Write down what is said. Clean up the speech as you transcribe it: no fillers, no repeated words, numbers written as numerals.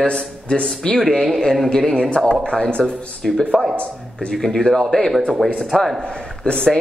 disputing and getting into all kinds of stupid fights. Because you can do that all day, but it's a waste of time. The same